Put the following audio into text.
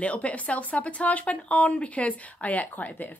Little bit of self-sabotage went on because I ate quite a bit of